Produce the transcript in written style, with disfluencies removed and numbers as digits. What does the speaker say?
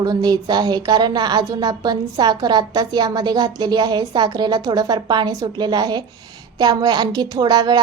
सोडून द्यायचं आहे, कारण अजून आपण साखर आत्ताच यामध्ये घातलेली आहे. साखरेला थोडंफार पाणी सुटलेलं आहे, त्यामुळे आणखी थोडा वेळ.